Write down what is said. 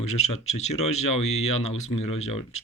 Mojżesza trzeci rozdział i Jana ósmy rozdział,